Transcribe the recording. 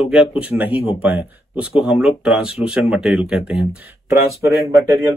हो गया, कुछ नहीं हो पाया, उसको हम लोग ट्रांसलूसेंट मटेरियल कहते हैं। Transparent material.